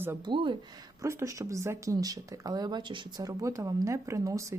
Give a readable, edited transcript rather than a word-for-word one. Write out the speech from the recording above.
Забули, просто щоб закінчити. Але я бачу, що ця робота вам не приносить.